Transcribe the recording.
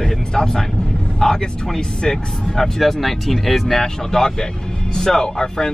The hidden stop sign. August 26th of 2019 is National Dog Day. So our friends